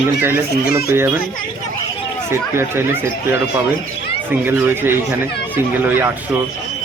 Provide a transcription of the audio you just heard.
Single চাইলে সিঙ্গেলও পেয়ে যাবেন, সেট পেয়ার চাইলে সেট পেয়ারও পাবেন। সিঙ্গেল রয়েছে এইখানে, সিঙ্গেল ওই 800।